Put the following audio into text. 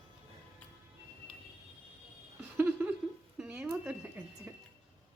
মেয়ের মতো লাগাচ্ছে।